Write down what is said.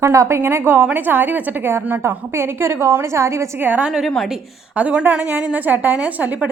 കണ്ടോ, അപ്പോൾ ഇങ്ങനെ ഗോവണി ചാരി വെച്ചിട്ട് കയറണം കേട്ടോ. അപ്പോൾ എനിക്കൊരു ഗോവണി ചാരി വെച്ച് കയറാനൊരു മടി, അതുകൊണ്ടാണ് ഞാൻ ഇന്ന് ചേട്ടായിനെ.